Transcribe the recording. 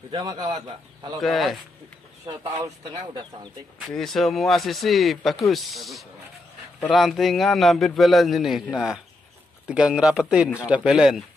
Beda sama kawat, Pak. Kalau kawat setahun setengah udah cantik. Di semua sisi bagus. Bagus, Pak. Perantingan hampir balance ini. Nah, tinggal ngerapetin sudah balance.